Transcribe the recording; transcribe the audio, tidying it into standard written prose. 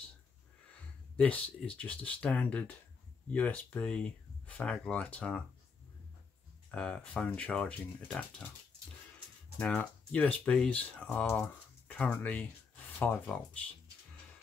This is just a standard USB fag lighter phone charging adapter. Now USBs are currently 5 volts.